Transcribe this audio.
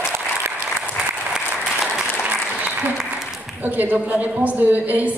Ok, donc la réponse de Ace.